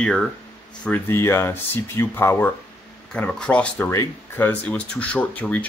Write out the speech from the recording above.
Here for the CPU power kind of across the rig because it was too short to reach